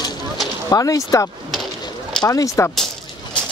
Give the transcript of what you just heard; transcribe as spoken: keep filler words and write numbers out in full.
Paano i-stop? Paano i-stop?